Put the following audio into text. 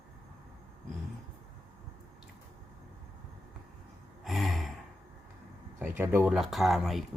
ใส่จะโดนราคามาอีก